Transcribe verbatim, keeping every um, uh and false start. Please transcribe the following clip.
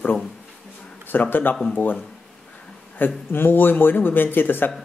ព្រំសរុបទៅដប់ប្រាំបួនហើយមួយមួយនោះវាមានចេតសិក។